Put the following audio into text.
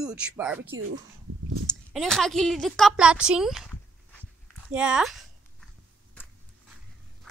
Huge barbecue. En nu ga ik jullie de kap laten zien. Ja.